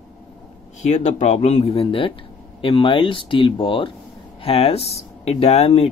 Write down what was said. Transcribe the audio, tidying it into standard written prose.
Here the problem given that a mild steel bar has a diameter.